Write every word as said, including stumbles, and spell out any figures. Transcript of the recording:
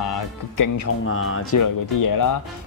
京蔥啊之類嗰啲嘢啦。